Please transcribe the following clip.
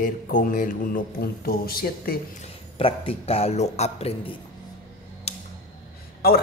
Con el 1.7, practica lo aprendido. Ahora,